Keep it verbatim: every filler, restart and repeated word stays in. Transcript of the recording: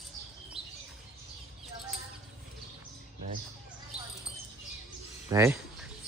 ไหน ไหน